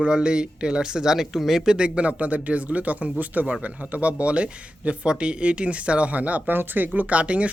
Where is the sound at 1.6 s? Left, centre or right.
Right.